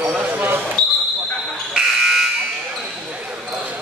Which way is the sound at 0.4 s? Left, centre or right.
Right.